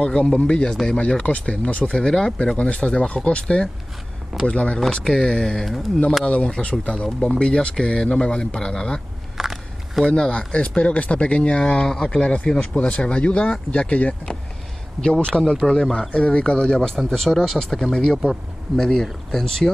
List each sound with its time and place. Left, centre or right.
0.0 s speech: centre
7.1 s speech: centre
9.4 s walk: centre
10.0 s speech: centre
12.7 s speech: centre
15.0 s speech: centre